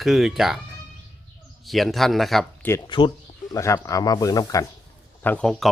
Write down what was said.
คือจะ เขียนท่านนะครับ7ชุดนะครับเอามาเบิ่งน้ำกัน ทั้งของเก่า